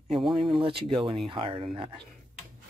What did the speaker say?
It won't even let you go any higher than that.